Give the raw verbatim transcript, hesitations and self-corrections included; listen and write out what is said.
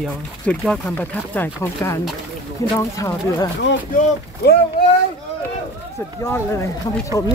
สุดยอดความประทับใจของการพี่น้องชาวเรือ สุดยอดเลยท่านผู้ชม。